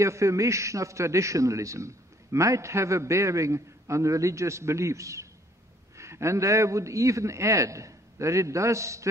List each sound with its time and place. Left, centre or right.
0.0 s a man's voice: right